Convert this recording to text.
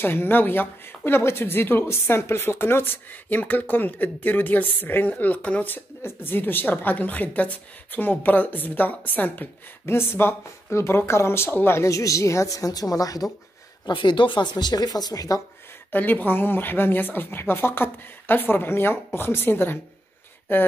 هماويه. ولا بغيتو تزيدوا ال simple في القنوت يمكن لكم ديروا ديال 70 القنوت، تزيدوا شي 4 د المخدات في المبره زبدة simple. بالنسبة للبروكار راه ما شاء الله على جوج جهات، هانتوما لاحظوا راه فيه deux faces ماشي غير face وحده. اللي بغاهم مرحبا، 100,000 مرحبا، فقط 1450 درهم.